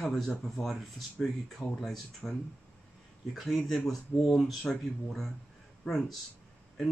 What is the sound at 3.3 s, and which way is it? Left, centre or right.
Speech, centre.